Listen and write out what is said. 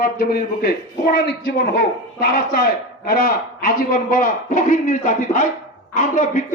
জমিনের বুকে কোরআনিক জীবন হোক। তারা চায় এরা আজীবন বড় ফকিন্নির জাতি। ভাই, আমরা।